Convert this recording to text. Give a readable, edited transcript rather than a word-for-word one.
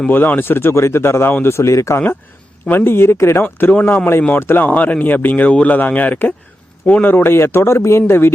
போது அனுசரித்து குறைத்து தரதாக வந்து சொல்லியிருக்காங்க. வண்டி இருக்கிற இடம் திருவண்ணாமலை மாவட்டத்தில் ஆரணி அப்படிங்கிற ஊரில் தாங்க இருக்குது. ஓனருடைய தொடர்பு எண் இந்த வீடியோ.